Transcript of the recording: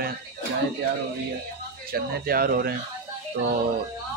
चाय तैयार हो रही है, चने तैयार हो रहे हैं। तो।